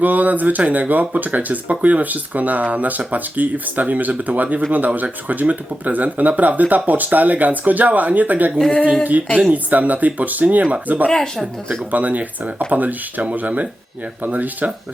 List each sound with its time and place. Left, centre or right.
0.0 s speech: right
8.5 s speech: centre
9.5 s speech: right
11.1 s speech: centre
11.9 s speech: right